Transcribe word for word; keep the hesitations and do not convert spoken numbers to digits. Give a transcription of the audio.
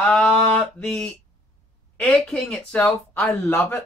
Uh, the Air King itself, I love it.